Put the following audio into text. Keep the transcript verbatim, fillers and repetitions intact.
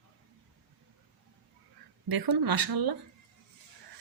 দেখুন মাশাআল্লাহ।